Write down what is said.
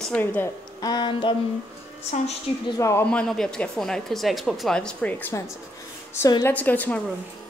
3 with it. And sounds stupid as well, I might not be able to get Fortnite because Xbox Live is pretty expensive. So let's go to my room.